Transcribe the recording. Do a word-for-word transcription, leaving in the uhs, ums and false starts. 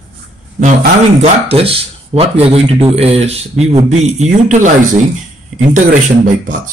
Now, having got this, what we are going to do is we would be utilizing integration by parts.